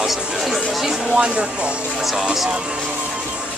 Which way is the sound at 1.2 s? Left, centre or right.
Right.